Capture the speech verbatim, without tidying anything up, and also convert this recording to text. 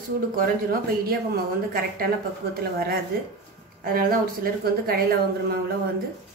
சூடு குறைஞ்சிரும். அப்போ இடியாப்ப மாவு வந்து கரெக்டான பக்குவத்தில் வராது. அதனால தான் ஒரு சிலருக்கு வந்து கடையில் வாங்குற மாவுலாம் வந்து.